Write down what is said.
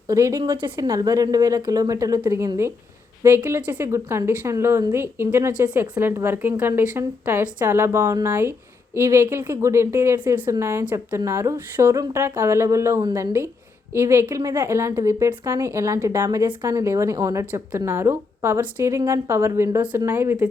Reading వచ్చేసి 42,000 కిలోమీటర్లు తిరిగింది. వెహికల్ వచ్చేసి గుడ్ కండిషన్లో ఉంది. ఇంజన్ వచ్చేసి excellent working condition. Tyres చాలా బాగున్నాయి. ఈ వెహికల్కి good interior seats ఉన్నాయని చెప్తున్నారు. షోరూమ్ ట్రాక్ అవైలబుల్లో ఉందండి. ఈ వెహికల్ మీద ఎలాంటి రిపేర్స్ కానీ, ఎలాంటి డ్యామేజెస్ కానీ లేవని ఓనర్ చెప్తున్నారు. Power steering and power windows ఉన్నాయి విత్.